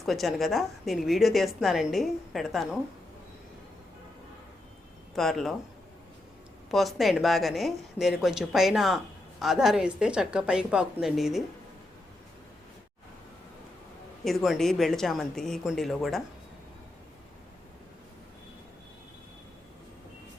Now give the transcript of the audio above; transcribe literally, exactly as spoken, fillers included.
తీసుకొచ్చాను కదా, దీనికి వీడియో తీస్తున్నానండి, పెడతాను త్వరలో. పోస్తున్నాయండి బాగానే. నేను కొంచెం పైన ఆధారం ఇస్తే చక్కగా పైకి పాకుతుందండి ఇది. ఇదిగోండి బెళ్ళ చామంతి ఈ కుండీలో కూడా.